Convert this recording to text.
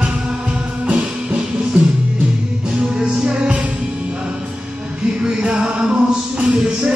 Espíritu descienda, aquí cuidamos tu.